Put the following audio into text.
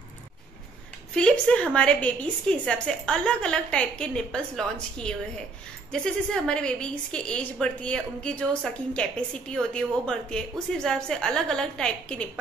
Philips ने हमारे babies के हिसाब से अलग अलग टाइप के निपल्स लॉन्च किए हुए हैं। जैसे जैसे हमारे बेबीज़ की एज बढ़ती है, उनकी जो सकिंग कैपेसिटी होती है वो बढ़ती है, उस हिसाब से अलग अलग टाइप के निपल।